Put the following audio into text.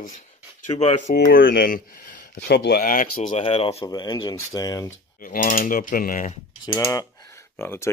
2x4 and then a couple of axles I had off of an engine stand. It lined up in there. See that? About to take.